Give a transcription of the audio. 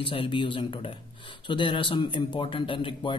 I'll be using today. So there are some important and required